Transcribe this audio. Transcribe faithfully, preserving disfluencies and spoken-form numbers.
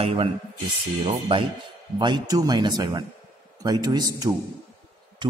Y one is zero by y two minus y one. Y two is two.